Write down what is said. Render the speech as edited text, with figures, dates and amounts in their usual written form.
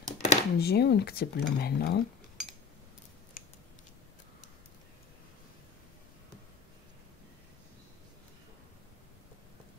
نجي ونكتب لهم هنا.